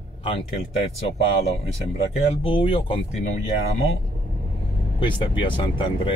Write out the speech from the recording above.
Anche il terzo palo mi sembra che è al buio. Continuiamo. Questa è via Sant'Andrea.